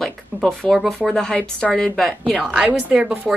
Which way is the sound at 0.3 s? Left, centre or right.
Right.